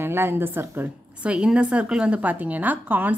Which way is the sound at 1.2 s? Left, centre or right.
Right.